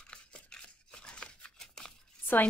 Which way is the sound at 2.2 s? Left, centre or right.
Left.